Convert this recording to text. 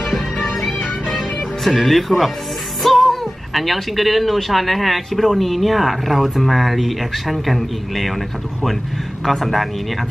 เสร็จลิลลี่คือแบบซุ้ง 안녕 친구들 นูชอนนะฮะ คลิปวิดีโอนี้เนี่ยเราจะมา reaction กันอีกแล้วนะครับทุกคนก็สัปดาห์นี้เนี่ยอาจ